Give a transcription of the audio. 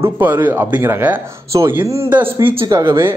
கொடுப்பாரு அப்படிங்கிறாங்க. ஸோ இந்த ஸ்பீச்சுக்காகவே